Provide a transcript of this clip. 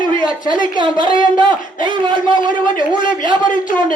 ചലിക്കാൻ പറയണ്ട. ദൈവാത്മാവ് ഒരുവന്റെ ഉള്ളിൽ വ്യാപരിച്ചുകൊണ്ട്.